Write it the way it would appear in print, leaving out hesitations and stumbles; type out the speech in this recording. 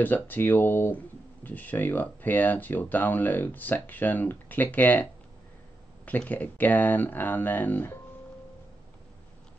Goes up to your, just show you up here to your download section, click it again, and then